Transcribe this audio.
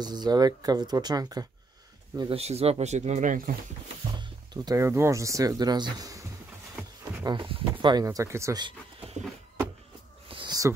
Za lekka wytłoczanka. Nie da się złapać jedną ręką. Tutaj odłożę sobie od razu. O, fajne takie coś. Super.